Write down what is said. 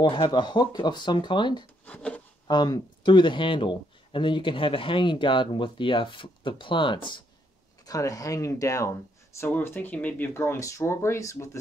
Or have a hook of some kind through the handle, and then you can have a hanging garden with the plants kind of hanging down. So we were thinking maybe of growing strawberries with the